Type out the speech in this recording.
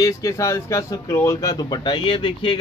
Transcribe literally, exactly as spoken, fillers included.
इसके साथ इसका स्क्रॉल का दुपट्टा, ये देखिएगा।